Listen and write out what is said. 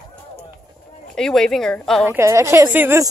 Are you waving or? Oh, okay. I can't see this.